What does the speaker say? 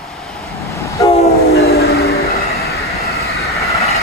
(no speech)